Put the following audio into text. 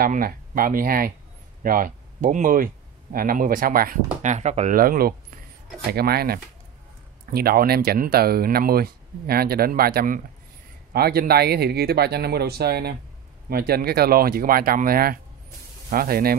Nè, 32, rồi 40, 50 và 63 ha, rất là lớn luôn. Đây cái máy nè, nhiệt độ anh em chỉnh từ 50 ha, cho đến 300. Ở trên đây thì ghi tới 350 độ C anh em, mà trên cái catalog thì chỉ có 300 thôi ha. Đó thì anh em.